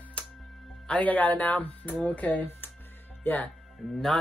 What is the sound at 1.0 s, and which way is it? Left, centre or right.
Speech, left.